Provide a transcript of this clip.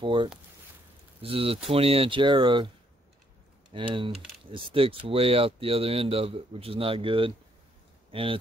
For it. This is a 20-inch arrow, and it sticks way out the other end of it, which is not good. And